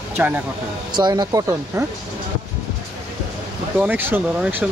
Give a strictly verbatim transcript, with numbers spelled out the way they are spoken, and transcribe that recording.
China cotton. China cotton, হ্যাঁ, তো অনেক সুন্দর, অনেক সুন্দর।